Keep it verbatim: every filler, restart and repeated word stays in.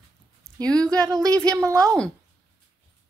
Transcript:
You gotta leave him alone.